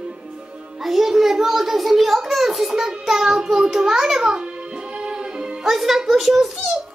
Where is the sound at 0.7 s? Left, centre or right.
Centre.